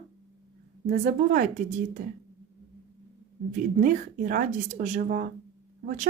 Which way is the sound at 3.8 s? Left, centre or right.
Right.